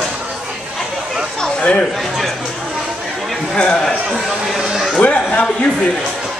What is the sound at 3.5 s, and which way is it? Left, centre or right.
Speech, centre.